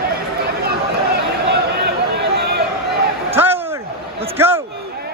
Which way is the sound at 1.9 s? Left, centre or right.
Right.